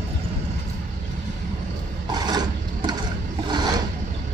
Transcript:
(no speech)